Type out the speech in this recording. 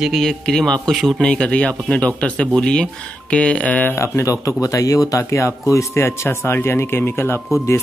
कि ये क्रीम आपको शूट नहीं कर रही है, आप अपने डॉक्टर से बोलिए कि अपने डॉक्टर को बताइए वो, ताकि आपको इससे अच्छा साल्ट यानी केमिकल आपको दे।